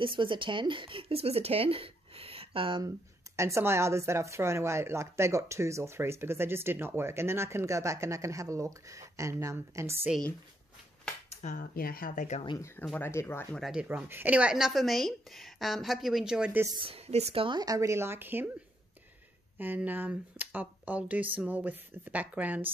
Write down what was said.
This was a 10. This was a 10. And some of my others that I've thrown away, like they got 2s or 3s because they just did not work. And then I can go back and I can have a look and see, you know, how they're going and what I did right and what I did wrong. Anyway, enough of me. Hope you enjoyed this guy. I really like him. And I'll do some more with the backgrounds.